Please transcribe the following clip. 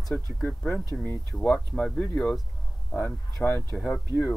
Such a good friend to me to watch my videos. I'm trying to help you.